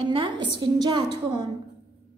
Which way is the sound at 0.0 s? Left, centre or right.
Centre.